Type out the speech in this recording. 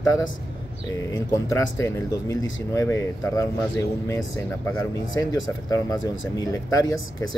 En contraste, en el 2019 tardaron más de un mes en apagar un incendio, se afectaron más de 11,000 hectáreas, que es